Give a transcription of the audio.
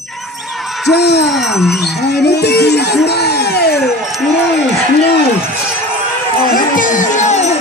Cha. Courage, courage.